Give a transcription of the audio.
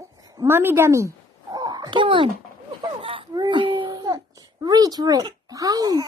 Mommy dummy. Come on. Reach. Reach for it. Hi.